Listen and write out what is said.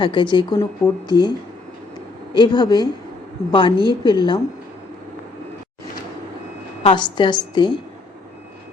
থাকা যে কোনো পোট দিয়ে এভাবে বানিয়ে ফেললাম আস্তে আস্তে।